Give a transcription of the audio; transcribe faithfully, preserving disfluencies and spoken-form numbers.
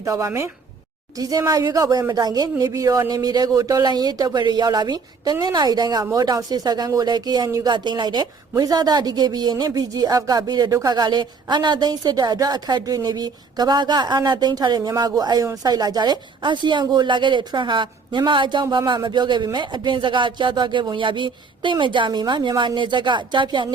တော့ပါမယ်။ဒီဇင်ဘာရွေးကောက်ပွဲမတိုင်ခင်နေပြည်တော်နယ်မြေထဲကိုတော်လှန်ရေးတပ်ဖွဲ့တွေရောက်လာပြီးတနင်္သာရီတိုင်းကမော်တောင်စစ်စခန်းကိုလည်း K N U ကသိမ်းလိုက်တယ်။မွေးစားသား D K B A နဲ့ B G F ကပေးတဲ့ဒုက္ခကလည်းအာဏာသိမ်းစစ်တပ်အတွက်အခက်တွေ့နေပြီးကမ္ဘာကအာဏာသိမ်းထားတဲ့မြန်မာကိုအာရုံစိုက်လာကြတယ်။အာဆီယံကိုလာခဲ့တဲ့ Trump ဟာမြန်မာအကြောင်းဘာမှမပြောခဲ့ပေမဲ့အတွင်းစကားကြားသွားခဲ့ပုံရပြီးသိပ်မကြာမီမှာမြန်မာနယ်စပ်ကကျားဖြန့်။